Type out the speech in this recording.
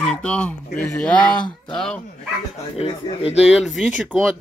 Então, VGA, tal. Eu dei ele 20 conto.